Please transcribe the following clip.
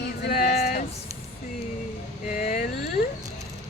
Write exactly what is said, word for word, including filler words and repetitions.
L.